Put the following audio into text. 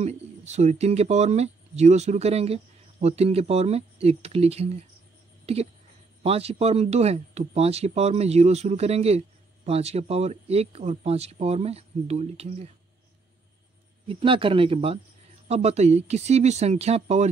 Sorry 3 के power में 0 शुरू करेंगे और 3 के पावर में 1 तक लिखेंगे। ठीक है, 5 की पावर में 2 है तो 5 के पावर में 0 शुरू करेंगे, 5 के पावर 1 और 5 के पावर में 2 लिखेंगे। इतना करने के बाद अब बताइए किसी भी संख्या पावर।